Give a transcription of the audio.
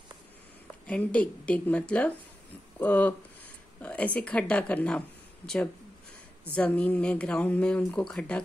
And dig, dig मतलब ऐसे खड्डा करना, जब जमीन में, ग्राउंड में उनको खड्डा।